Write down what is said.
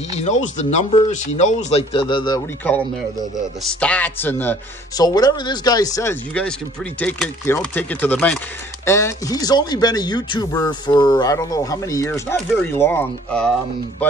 He knows the numbers. He knows like the what do you call them there? The stats and the, so whatever this guy says, you guys can pretty take it, you know, take it to the bank. And he's only been a YouTuber for I don't know how many years, not very long. But